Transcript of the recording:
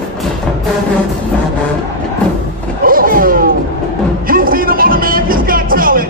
Uh-oh. You've seen him on America's Got Talent.